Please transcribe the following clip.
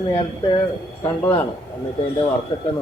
നേരത്തെ കണ്ടതാണ്. എന്നിട്ട് അതിന്റെ വർക്കൊക്കെ.